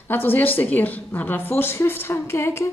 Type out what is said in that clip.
Laten we eerst een keer naar dat voorschrift gaan kijken.